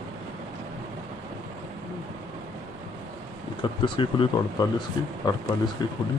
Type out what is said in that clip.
31 की खुली तो 48 की, 48 की खुली।